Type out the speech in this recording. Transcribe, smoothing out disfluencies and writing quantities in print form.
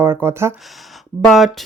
কথা, বাট।